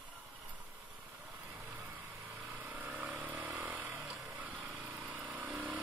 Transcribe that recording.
(no speech)